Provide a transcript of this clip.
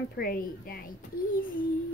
Pretty dang easy.